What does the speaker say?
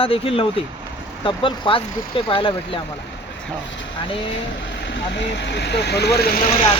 देखील नव्हती. तब्बल 5 बिबटे पाहायला भेटले आम्हाला. आणि आम्ही इतकं खोलवर जंगलामध्ये.